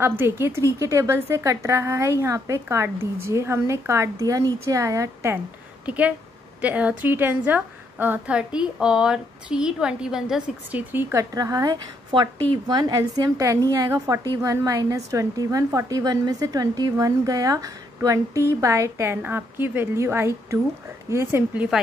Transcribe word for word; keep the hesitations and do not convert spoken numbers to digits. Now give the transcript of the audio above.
अब देखिए थ्री के टेबल से कट रहा है, यहाँ पे काट दीजिए, हमने काट दिया, नीचे आया टेन, ठीक है। थ्री टेन ज़ा थर्टी और three twenty one ज़ा sixty three cut रहा है, forty one L C M ten ही आएगा, forty one minus twenty one, forty one में से ट्वेंटी वन गया, twenty by ten आपकी value I to. ये सिंप्लीफाई।